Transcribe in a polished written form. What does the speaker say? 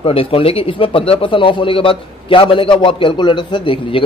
Discount. लेकिन इसमें 15% of होने के बाद क्या बनेगा वो आप कैलकुलेटर से देख लीजिएगा।